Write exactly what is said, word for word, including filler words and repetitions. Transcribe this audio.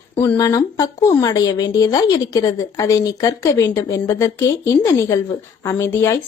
உன் மனம் பக்குவம் அடைய வேண்டியதாய் இருக்கிறது. அதை நீ கற்க வேண்டும் என்பதற்கே இந்த நிகழ்வு. அமைதியாய்.